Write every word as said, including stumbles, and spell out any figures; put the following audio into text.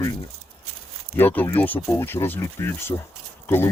Яков Йосипович розлютився, коли.